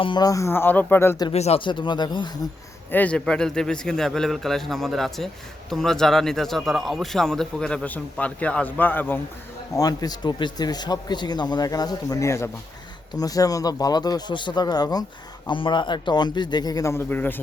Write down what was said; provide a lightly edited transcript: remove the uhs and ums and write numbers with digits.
আমরা আরও pedal three piece আছে, তোমরা দেখো এই যে pedal three piece কিন্তু অ্যাভেলেবেল কালেকশন আমাদের আছে। তোমরা যারা নিতে চাও তারা অবশ্যই আমাদের ফকিরা ফ্যাশন পার্কে আসবা এবং one piece, two piece, three piece সব কিছু কিন্তু আমাদের এখানে আছে, তোমরা নিয়ে যাবা। তোমরা সে মতো ভালো থাকো, সুস্থ থাকো এবং আমরা একটা ওয়ান পিস দেখে কিন্তু আমাদের ভিডিওটা।